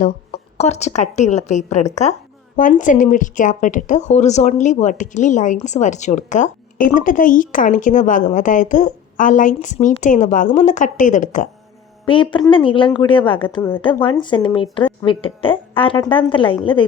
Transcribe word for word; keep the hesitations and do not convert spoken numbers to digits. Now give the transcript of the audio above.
കുറച്ച് കട്ടിയുള്ള പേപ്പർ എടുക്കുക. One centimetre gap ഇട്ടിട്ട് horizontally vertically lines വരച്ചു കൊടുക്കുക. എന്നിട്ട് ഇതാ ഈ കാണിക്കുന്ന ഭാഗം, അതായത് ആ ലൈൻസ് മീറ്റ് ചെയ്യുന്ന ഭാഗം ഒന്ന് കട്ട് ചെയ്തെടുക്കുക. പേപ്പറിന്റെ നീളം കൂടിയ ഭാഗത്ത് നിന്നിട്ട് വൺ സെൻറ്റിമീറ്റർ വിട്ടിട്ട് ആ രണ്ടാമത്തെ ലൈനിൽ.